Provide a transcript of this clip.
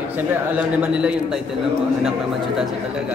Siyempre, alam naman nila yung title ng Anak ng Macho Dancer talaga.